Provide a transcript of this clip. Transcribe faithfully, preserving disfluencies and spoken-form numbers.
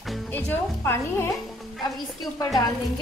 ये जो पानी है अब इसके ऊपर डाल देंगे।